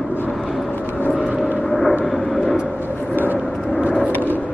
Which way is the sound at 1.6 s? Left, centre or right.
Centre.